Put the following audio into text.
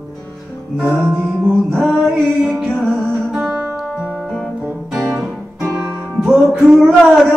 何もないから僕らが。